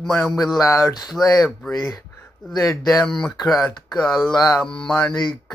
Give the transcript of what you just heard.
When we allowed slavery, the Democrats got a lot of money.